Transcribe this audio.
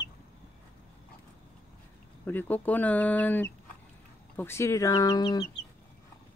우리 꼬꼬는 복실이랑.